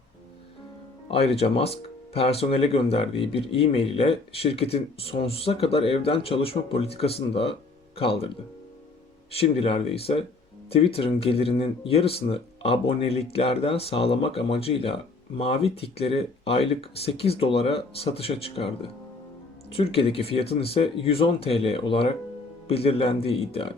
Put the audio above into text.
Ayrıca Musk, personele gönderdiği bir e-mail ile şirketin sonsuza kadar evden çalışma politikasını da kaldırdı. Şimdilerde ise Twitter'ın gelirinin yarısını aboneliklerden sağlamak amacıyla mavi tikleri aylık 8 dolara satışa çıkardı. Türkiye'deki fiyatın ise 110 TL olarak belirlendiği iddia.